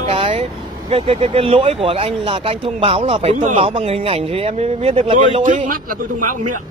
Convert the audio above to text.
Cái lỗi của anh là các anh thông báo là phải thông báo bằng hình ảnh thì em mới biết được là cái lỗi. Trước mắt là tôi thông báo bằng miệng.